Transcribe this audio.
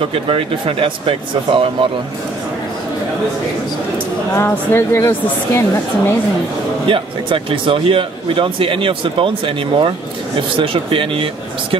Look at very different aspects of our model. Wow, so there goes the skin. That's amazing. Yeah, exactly. So here we don't see any of the bones anymore. If there should be any skin